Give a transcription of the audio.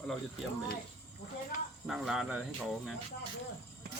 เราจะเตรียมไป นั่งร้านอะไรให้เขาไง